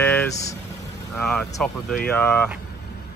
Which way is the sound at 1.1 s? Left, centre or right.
Centre.